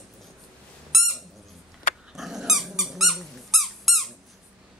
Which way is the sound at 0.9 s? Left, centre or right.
Centre.